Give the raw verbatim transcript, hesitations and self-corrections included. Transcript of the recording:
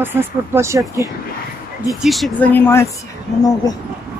У нас на спортплощадке детишек занимается много.